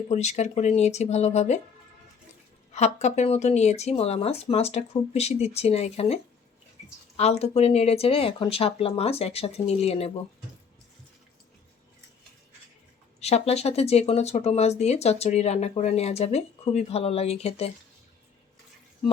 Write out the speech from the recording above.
পরিষ্কার করে নিয়েছি ভালোভাবে। হাফ কাপের মতো নিয়েছি মলা মাছ। মাছটা খুব বেশি দিচ্ছি না এখানে। আলতো করে নেড়ে চেড়ে এখন শাপলা মাছ একসাথে মিলিয়ে নেব। শাপলার সাথে যে কোনো ছোট মাছ দিয়ে চচ্চড়ি রান্না করে নেওয়া যাবে, খুবই ভালো লাগে খেতে।